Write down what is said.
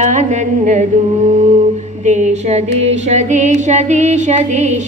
ನನ್ನದು. ದೇಶ ದೇಶ ದೇಶ ದೇಶ ದೇಶ.